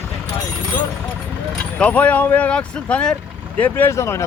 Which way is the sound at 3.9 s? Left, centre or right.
Left.